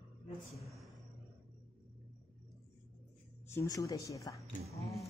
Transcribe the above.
热情。行书的写法。